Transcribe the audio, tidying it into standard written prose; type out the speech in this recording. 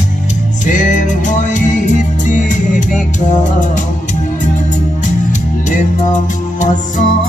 Sem hoi hiti bikam lenam masa.